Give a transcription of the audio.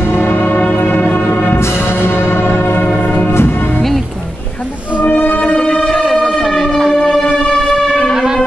Vieni qua.